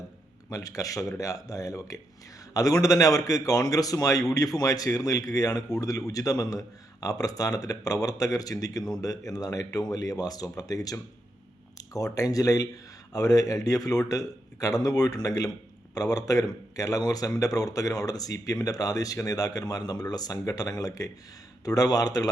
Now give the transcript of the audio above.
കർഷകരുടെ ആയാലും ഒക്കെ. അതുകൊണ്ട് തന്നെ അവർക്ക് കോൺഗ്രസുമായി UDFുമായി ചേർന്ന് നിൽക്കുകയാണ് കൂടുതൽ ഉചിതമെന്ന് ആ പ്രസ്ഥാനത്തിന്റെ പ്രവർത്തകർ ചിന്തിക്കുന്നുണ്ട് എന്നതാണ് ഏറ്റവും വലിയ വാസ്തവം. പ്രത്യേകിച്ചും കോട്ടയം ജില്ലയിൽ അവർ LDFിലോട്ട് കടന്നുപോയിട്ടുണ്ടെങ്കിലും പ്രവർത്തകരും കേരള കോൺഗ്രസ് എമ്മിന്റെ പ്രവർത്തകരും അവിടുത്തെ CPMന്റെ പ്രാദേശിക നേതാക്കന്മാരും തമ്മിലുള്ള സംഘടനകളൊക്കെ തുടർ വാർത്തകൾ.